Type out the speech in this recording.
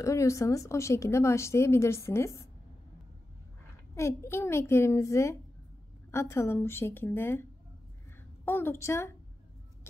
Örüyorsanız o şekilde başlayabilirsiniz. Evet, ilmeklerimizi atalım bu şekilde. Oldukça